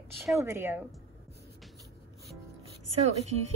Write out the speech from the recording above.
Chill video. So if you